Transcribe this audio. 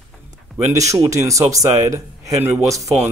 When the shooting subsided, Henry was found